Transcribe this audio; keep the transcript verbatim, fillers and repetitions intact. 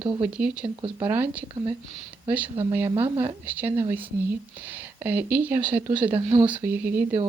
Чудову дівчинку з баранчиками вишила моя мама ще навесні. І я вже дуже давно у своїх відео.